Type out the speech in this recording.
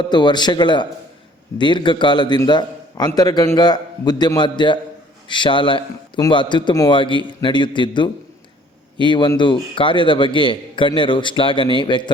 10 ವರ್ಷಗಳ ದೀರ್ಘಕಾಲದಿಂದ ಅಂತರಗಂಗಾ ಬುದ್ಧಿಮಾಂದ್ಯ ಶಾಲಾ ತುಂಬ ಅತ್ಯುತ್ತಮವಾಗಿ ನಡೆಯುತ್ತಿದ್ದು, ಈ ಒಂದು ಕಾರ್ಯದ ಬಗ್ಗೆ ಗಣ್ಯರು ಶ್ಲಾಘನೆ ವ್ಯಕ್ತ.